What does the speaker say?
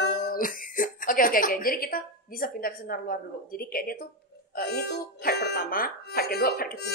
Oke. Jadi kita bisa pindah ke senar luar dulu. Jadi kayak dia tuh ini tuh part pertama, part kedua, part ketiga.